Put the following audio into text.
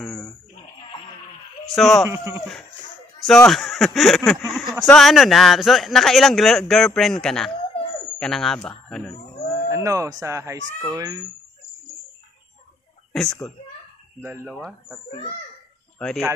So ano na? So nakailang girlfriend ka na? Ka na nga ba? Ganun. Ano, sa high school? High school. Dalawa, tatlo. O di,